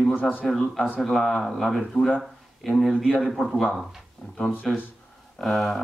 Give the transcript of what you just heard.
Hacer la abertura en el Día de Portugal. Entonces,